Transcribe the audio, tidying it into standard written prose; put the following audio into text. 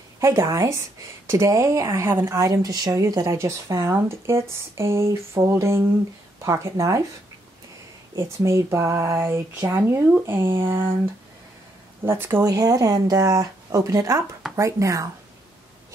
Hey guys, today I have an item to show you that I just found. It's a folding pocket knife. It's made by Janiu, and let's go ahead and open it up right now.